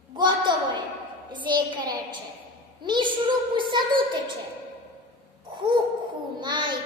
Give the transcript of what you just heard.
Gotovo je, zeka reče. Miš u rupu sad uteče. Kuku, majko.